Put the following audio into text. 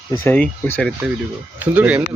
সেই। ওই সাইডে ভিডিও করো। সুন্দর করে এমনি।